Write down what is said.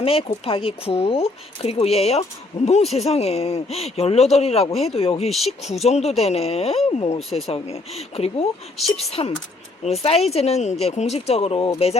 곱하기 9. 그리고 얘요. 어머 세상에, 18이라고 해도 여기 19 정도 되네. 뭐 세상에. 그리고 13. 사이즈는 이제 공식적으로 매장.